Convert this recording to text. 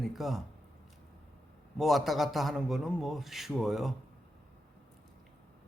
그러니까 뭐 왔다 갔다 하는 거는 뭐 쉬워요.